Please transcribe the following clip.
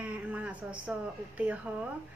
អាម៉ង់អក្សរសឧទាហរណ៍។